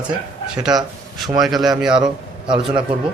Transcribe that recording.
আছে, সেটা সময়কালে আমি আরও আলোচনা করব।